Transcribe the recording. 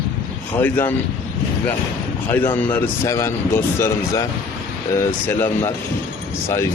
Haydan ve haydanları seven dostlarımıza selamlar, saygı.